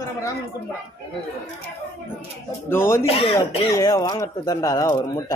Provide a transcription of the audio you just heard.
இதோ வந்து போய் வாங்கிறது தான்டா, அதான் ஒரு மூட்டை.